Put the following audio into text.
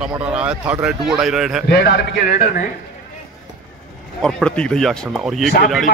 टमाटर रहा है, third raid do or die raid है। रेड आर्मी के रेडर ने और प्रतीक दहिया एक्शन में, और ये खिलाड़ी।